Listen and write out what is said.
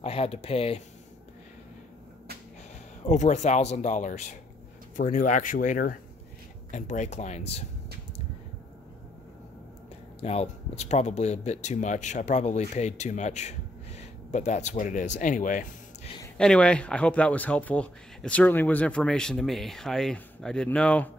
I had to pay over $1,000 for a new actuator and brake lines. Now, it's probably a bit too much. I probably paid too much, but that's what it is. Anyway, I hope that was helpful. It certainly was information to me. I didn't know.